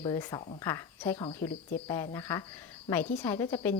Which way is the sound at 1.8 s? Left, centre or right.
Centre.